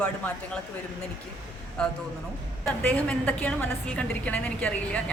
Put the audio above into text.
ഒരുപാട് മാറ്റങ്ങളൊക്കെ വരുമെന്ന് എനിക്ക് തോന്നുന്നു. അദ്ദേഹം എന്തൊക്കെയാണ് മനസ്സിൽ കണ്ടിരിക്കണമെന്ന് എനിക്കറിയില്ല.